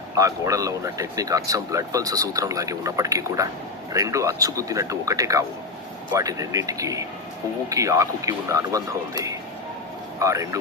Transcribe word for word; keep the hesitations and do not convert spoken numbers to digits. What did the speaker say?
ఆ గోళంలో ఉన్న టెక్నిక్ అచ్చం బ్లడ్ పల్స్ సూత్రం లాగే ఉన్నప్పటికీ కూడా రెండు అచ్చుగుద్దినట్టు ఒకటే కావు. వాటి రెండింటికి పువ్వుకి ఆకుకి ఉన్న అనుబంధం ఉంది. ఆ రెండు.